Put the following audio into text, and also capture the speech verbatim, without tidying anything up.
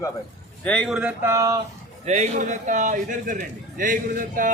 బాబాయ్. జై గురుదత్త, జై గురుదత్త. ఇద్దరు ఇద్దరు రండి. జై గురుదత్త.